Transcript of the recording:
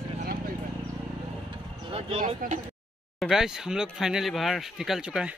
तो गाइस हम लोग फाइनली बाहर निकल चुका है।